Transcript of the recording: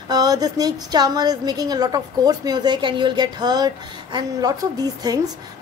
The snake charmer is making a lot of coarse music and you will get hurt and lots of these things.